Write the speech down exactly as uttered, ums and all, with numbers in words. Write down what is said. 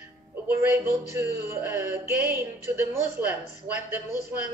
Were able to uh, gain to the Muslims when the Muslims.